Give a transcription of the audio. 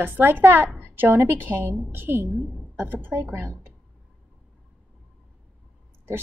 Just like that, Jonah became king of the playground. There's